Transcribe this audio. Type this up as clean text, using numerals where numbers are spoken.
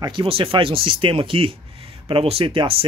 Aqui você faz um sistema aqui para você ter acesso.